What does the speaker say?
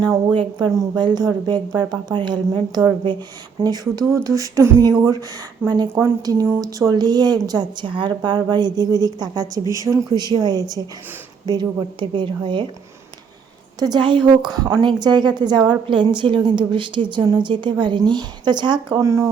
ও একবার মোবাইল ধরবে, একবার পাপার হেলমেট ধরবে, মানে শুধু দুষ্টুমি ওর, মানে কন্টিনিউ চলেই যাচ্ছে আর বারবার এদিক ওদিক তাকাচ্ছে। ভীষণ খুশি হয়েছে বেরু করতে বের হয়ে। তো যাই হোক, অনেক জায়গাতে যাওয়ার প্ল্যান ছিল, কিন্তু বৃষ্টির জন্য যেতে পারিনি। তো যাক, অন্য।